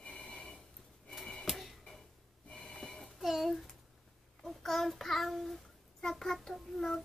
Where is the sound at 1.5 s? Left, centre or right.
Centre.